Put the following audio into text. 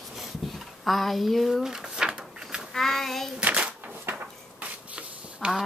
Are you? I.